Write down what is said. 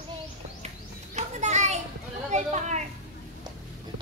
Crocodile. Crocodile Park.